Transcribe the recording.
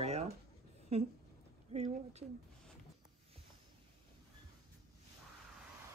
Real? Are you watching?